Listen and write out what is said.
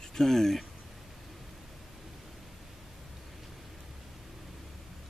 It's tiny.